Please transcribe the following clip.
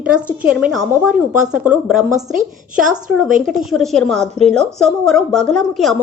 Trust chairman అమ్మవారి ఉపాసకులు బ్రహ్మశ్రీ శాస్త్రులు వెంకటేశ్వర శర్మ ఆధ్వర్యంలో సోమవారం బగలాముఖి.